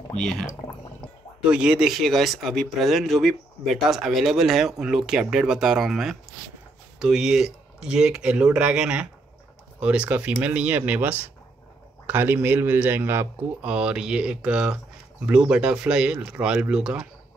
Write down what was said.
ये है। तो ये देखिए गाइस, अभी प्रेजेंट जो भी बेटास अवेलेबल है उन लोग की अपडेट बता रहा हूँ मैं। तो ये एक येलो ड्रैगन है और इसका फीमेल नहीं है अपने पास, खाली मेल मिल जाएगा आपको। और ये एक ब्लू बटरफ्लाई है, रॉयल ब्लू का।